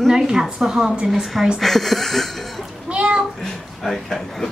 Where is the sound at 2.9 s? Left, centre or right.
Right.